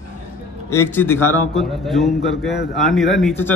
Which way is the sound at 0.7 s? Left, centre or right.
Centre.